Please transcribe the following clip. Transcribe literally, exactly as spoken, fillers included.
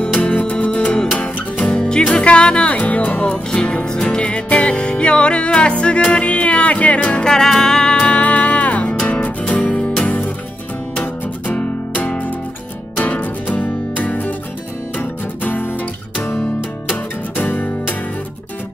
気づかないよう気をつけて、夜はすぐに明けるから。